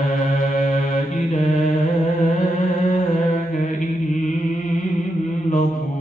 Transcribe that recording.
إله إلا.